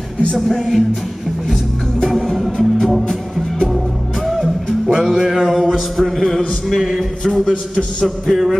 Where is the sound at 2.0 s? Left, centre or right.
Centre.